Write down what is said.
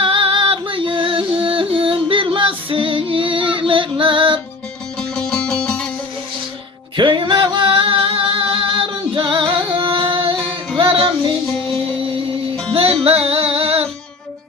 Bilmezsin eller. Köyüme varınca veren mi derler.